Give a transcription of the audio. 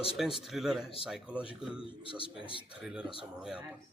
Suspense thriller आहे, psychological suspense thriller असं म्हणूया आपण.